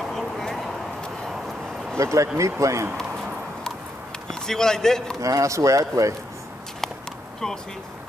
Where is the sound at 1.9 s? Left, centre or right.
Right.